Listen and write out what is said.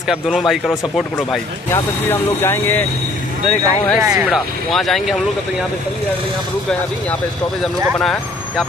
आप दोनों भाई करो, सपोर्ट करो भाई। यहाँ से फिर हम लोग जाएंगे, उधर एक गाँव है सिमड़ा, वहाँ जाएंगे हम लोग। तो यहाँ पे सभी यहाँ पर रुक गए हैं अभी। यहाँ पे स्टॉपेज हम लोग का बना है, यहाँ।